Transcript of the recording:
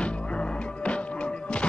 (no speech)